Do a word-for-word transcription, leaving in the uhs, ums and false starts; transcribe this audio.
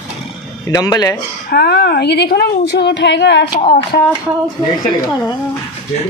Dumbbell है। हाँ ये देखो ना, मुंह से उठाएगा ऐसा ऐसा ऐसा।